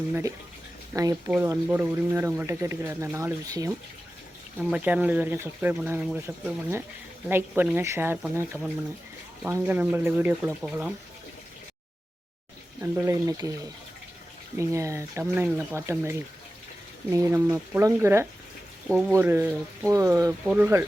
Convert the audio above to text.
முன்னாடி நான் எப்போதும் அன்போடு உரிமையோடு உங்கள்கிட்ட கேட்டுக்கிற அந்த 4 விஷயம், நம்ம சேனல் இது வரைக்கும் சப்ஸ்கிரைப் பண்ணால் நமக்கு சப்ஸ்கிரைப் பண்ணுங்கள், லைக் பண்ணுங்கள், ஷேர் பண்ணுங்கள், கமெண்ட் பண்ணுங்கள். வாங்க நண்பர்களை, வீடியோக்குள்ளே போகலாம். நண்பர்களே, இன்றைக்கி நீங்கள் தம்ப்நெயிலில் பார்த்த மாதிரி இன்றைக்கி நம்ம புழங்குற ஒவ்வொரு பொருள்கள்.